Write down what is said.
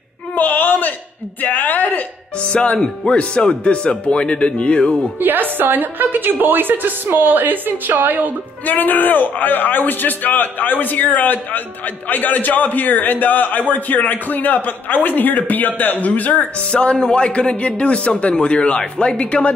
Mom? Dad? Son, we're so disappointed in you. Yes, son. How could you bully such a small, innocent child? No, no, no, no, no. I was just, I was here, I got a job here, and I work here, and I clean up. I wasn't here to beat up that loser. Son, why couldn't you do something with your life? Like become a